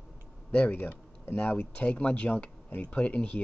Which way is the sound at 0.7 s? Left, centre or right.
Left.